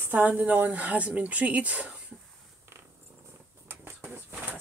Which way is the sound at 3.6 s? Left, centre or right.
Right.